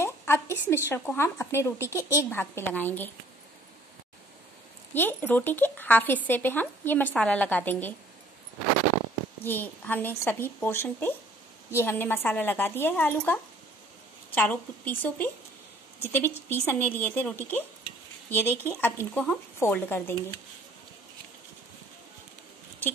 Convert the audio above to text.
अब इस मिश्रण को हम अपने रोटी के एक भाग पे लगाएंगे। ये रोटी के हाफ हिस्से पे हम ये मसाला लगा देंगे। ये हमने सभी पोर्शन पे ये हमने मसाला लगा दिया है आलू का, चारों पीसों पे, जितने भी पीस हमने लिए थे रोटी के। ये देखिए, अब इनको हम फोल्ड कर देंगे। ठीक।